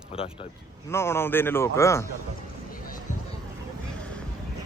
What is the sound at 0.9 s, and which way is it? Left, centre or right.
Speech, centre.